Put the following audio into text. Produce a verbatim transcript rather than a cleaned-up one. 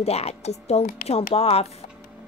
That. Just don't jump off.